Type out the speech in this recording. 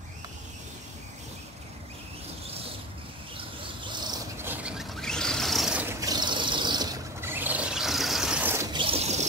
(no speech)